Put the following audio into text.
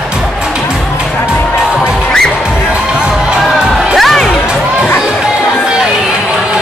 Dang!